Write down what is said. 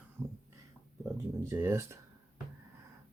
Sprawdzimy, gdzie jest.